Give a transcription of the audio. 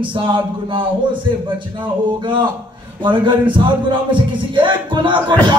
सात गुनाहों से बचना होगा। और अगर इन सात गुनाहों में से किसी एक गुनाह को।